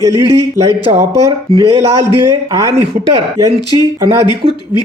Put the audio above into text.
LED लाईटचा वापर, निळे लाल दिवे आणि हुटर यांची अनाधिकृत.